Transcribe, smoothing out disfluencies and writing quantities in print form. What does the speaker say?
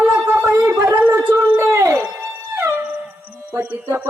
పై బరలుచుండే పతిత.